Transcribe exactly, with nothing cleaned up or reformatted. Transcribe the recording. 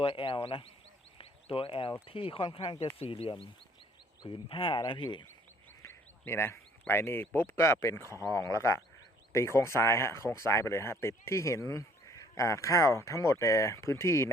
ตัว L นะ ตัว L ที่ค่อนข้างจะสี่เหลี่ยม ผืนผ้านะพี่ นี่นะ ไปนี่ปุ๊บก็เป็นคลองแล้วก็ ตีโค้งซ้ายฮะโค้งซ้ายไปเลยฮะ ติดที่เห็น อ่าข้าวทั้งหมดในพื้นที่